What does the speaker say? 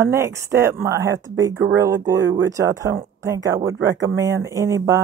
My next step might have to be Gorilla Glue, which I don't think I would recommend anybody.